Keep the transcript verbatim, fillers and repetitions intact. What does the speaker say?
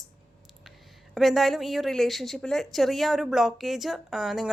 അപ്പോൾ എന്തായാലും ഈ ഒരു റിലേഷൻഷിപ്പിൽ ചെറിയ ഒരു ബ്ലോക്കേജ് നിങ്ങൾ.